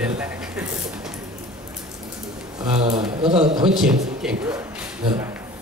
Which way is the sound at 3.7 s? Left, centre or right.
Centre.